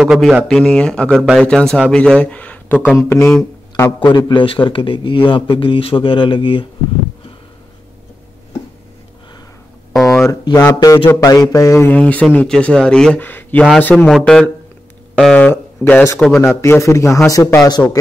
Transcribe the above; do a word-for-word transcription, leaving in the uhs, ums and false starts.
तो कभी आती नहीं है, अगर बाय चांस आ भी जाए तो कंपनी आपको रिप्लेस करके देगी। ये यहाँ पे ग्रीस वगैरह लगी है और यहाँ पे जो पाइप है यहीं से नीचे से आ रही है, यहाँ से मोटर आ, गैस को बनाती है, फिर यहाँ से पास होके।